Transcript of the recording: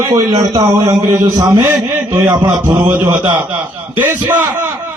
કોઈ લડતા હોય અંગ્રેજો સામે તો એ આપણા પૂર્વજો હતા. દેશમાં.